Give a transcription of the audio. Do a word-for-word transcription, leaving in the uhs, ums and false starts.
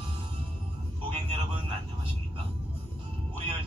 고객 여러분 안녕하십니까? 우리 열.